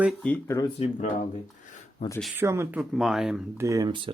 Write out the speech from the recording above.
І розібрали. Отже, що ми тут маємо? Дивимося.